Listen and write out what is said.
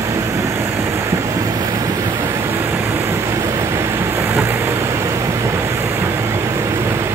(no speech)